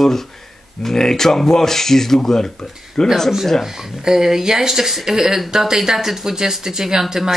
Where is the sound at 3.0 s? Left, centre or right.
Left.